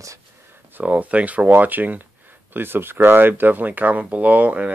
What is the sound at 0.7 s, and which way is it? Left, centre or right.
Speech, right.